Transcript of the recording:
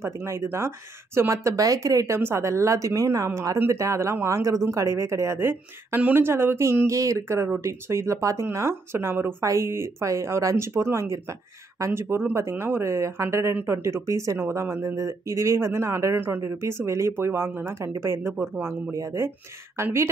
பார்த்திங்கன்னா இதுதான். ஸோ மற்ற பேக்கரி ஐட்டம்ஸ் அது எல்லாத்தையுமே நான் மறந்துட்டேன், அதெல்லாம் வாங்குறதும் கிடையவே கிடையாது. அண்ட் முடிஞ்ச அளவுக்கு இங்கேயே இருக்கிற ரொட்டீன். ஸோ இதில் பார்த்திங்கன்னா, ஸோ நான் ஒரு 5 ஒரு 5 பொருள் வாங்கியிருப்பேன். 5 பொருளும் பார்த்திங்கன்னா ஒரு 120 ருபீஸ் என்னவோ தான் வந்திருந்தது. இதுவே வந்து நான் 120 ருபீஸ் வெளியே போய் வாங்கினேன்னா கண்டிப்பாக எந்த பொருளும் வாங்க முடியாது. அண்ட் வீட்டை